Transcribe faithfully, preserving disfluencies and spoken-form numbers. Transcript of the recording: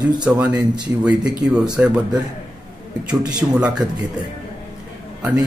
राजीव चव्हाण यांची वैद्यकीय व्यवसायाबद्दल एक छोटीशी मुलाखत घेत आहे आणि.